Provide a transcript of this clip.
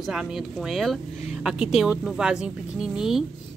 Cruzamento com ela. Aqui tem outro no vasinho pequenininho.